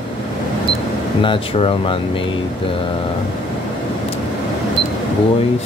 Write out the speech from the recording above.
Natural man-made buoys.